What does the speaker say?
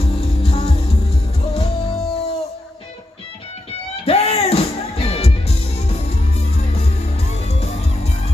Dance!